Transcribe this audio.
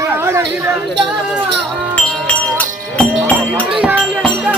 ஆடை வேண்டாம்.